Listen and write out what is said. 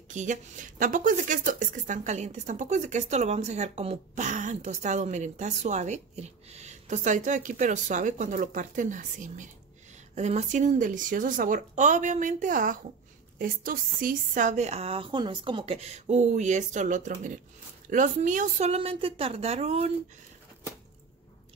Mantequilla. Tampoco es de que esto, es que están calientes, tampoco es de que esto lo vamos a dejar como pan tostado, miren, está suave, miren. Tostadito de aquí, pero suave cuando lo parten así, miren. Además tiene un delicioso sabor, obviamente a ajo. Esto sí sabe a ajo, no es como que, uy, esto, lo otro, miren. Los míos solamente tardaron.